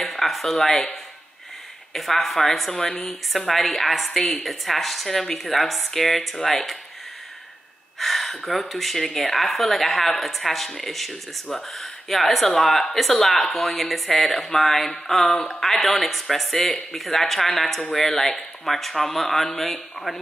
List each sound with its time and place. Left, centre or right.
0.0 s a sound: centre
2.0 s speech: centre
8.0 s speech: centre
15.2 s speech: left
15.6 s speech: centre